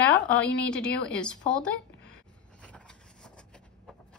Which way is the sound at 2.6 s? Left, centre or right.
Centre.